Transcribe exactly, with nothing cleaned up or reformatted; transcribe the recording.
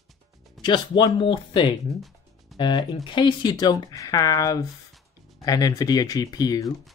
Just one more thing, uh, in case you don't have an NVIDIA G P U,